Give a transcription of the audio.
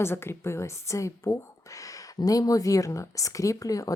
Закріпилась. Цей пух неймовірно скріплює.